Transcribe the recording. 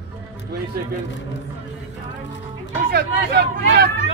20 seconds. Push it, push it, push it.